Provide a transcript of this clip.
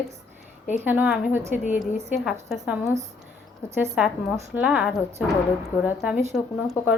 এখানেও আমি হচ্ছে দিয়ে দিয়েছি হাফ চা চামচ হচ্ছে চাট মশলা আর হচ্ছে হলুদ গুঁড়া। তো আমি শুকনো উপকরণ।